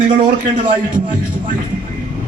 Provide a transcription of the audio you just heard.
നിങ്ങൾ ഓർക്കേണ്ടതായിട്ടുണ്ട്.